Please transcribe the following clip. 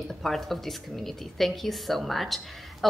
A part of this community. Thank you so much.